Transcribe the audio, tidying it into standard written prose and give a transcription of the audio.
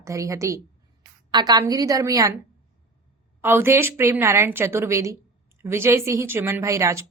ધરી હતી. આ કામગીરી દરમિયાન અવધેશ પ્રેમનારાયણ ચતુર્વેદી, વિજયસિંહ ચિમનભાઈ રાજપૂત.